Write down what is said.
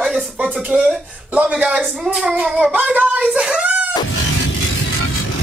All your support, okay? Love you guys. Bye, guys.